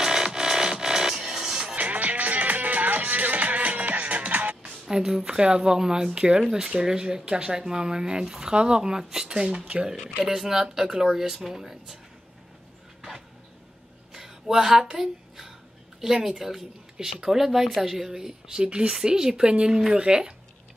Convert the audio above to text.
Êtes-vous prêt à voir ma gueule? Parce que là, je vais cacher avec ma main, mais êtes-vous prêt à voir ma putain de gueule? It is not a glorious moment. What happened? Let me tell you. J'ai complètement exagéré. J'ai glissé, j'ai pogné le muret.